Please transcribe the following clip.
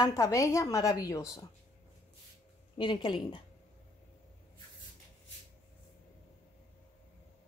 Planta bella, maravillosa. Miren qué linda.